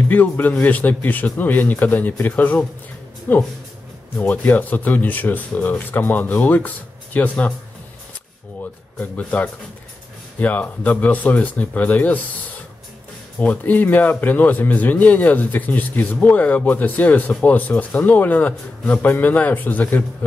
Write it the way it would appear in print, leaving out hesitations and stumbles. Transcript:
Дебил, блин, вечно пишет. Ну, я никогда не перехожу. Ну, вот, я сотрудничаю с командой OLX тесно. Вот, как бы так. Я добросовестный продавец. Вот, имя, приносим извинения за технические сбои, работа сервиса полностью восстановлена. Напоминаем, что